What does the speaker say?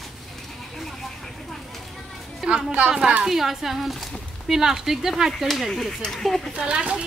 কি হয়েছে এখন? প্লাস্টিক দিয়ে ফাইট করে ফেলতেছে।